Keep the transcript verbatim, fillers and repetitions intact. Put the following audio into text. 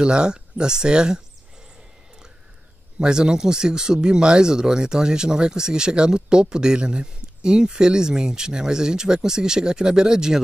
Lá da serra. Mas eu não consigo subir mais o drone, então a gente não vai conseguir chegar no topo dele, né? Infelizmente, né? Mas a gente vai conseguir chegar aqui na beiradinha.